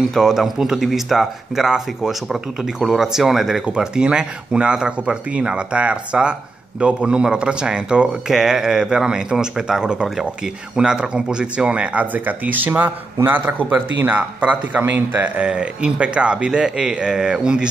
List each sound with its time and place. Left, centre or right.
0.2 s a man's voice: centre
3.6 s a man's voice: centre